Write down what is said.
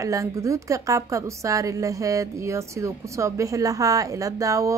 Cilaan guduudka qaabkaad u saari laheyd iyo siduu kusoo bixi lahaa ila daawo.